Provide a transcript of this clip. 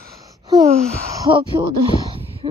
아, 피곤해.